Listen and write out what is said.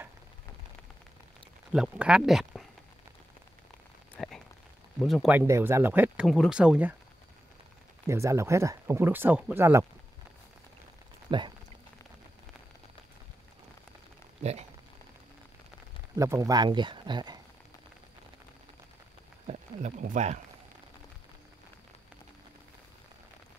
Lộc khá đẹp. Đấy. Bốn xung quanh đều ra lộc hết, không phun nước sâu nhá. Đều ra lộc hết rồi, không phun nước sâu, vẫn ra lộc. Đây. Đấy. Lộc bằng vàng kìa. Đấy. Lộc bằng vàng.